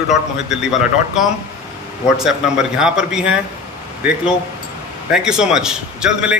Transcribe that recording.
www.mohitdelhiwala.com। WhatsApp number यहाँ पर भी हैं, देख लो। Thank you so much, जल्द मिलेंगे।